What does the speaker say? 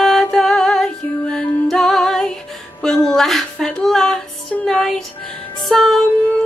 You and I will laugh at last night. Someday.